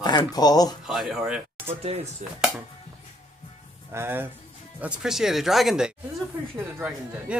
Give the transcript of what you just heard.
And Paul. Hi, how are you? What day is today? It's Appreciate a Dragon Day. It is Appreciate a Dragon Day. Yeah.